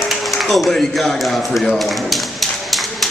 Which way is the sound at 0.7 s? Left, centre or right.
Centre.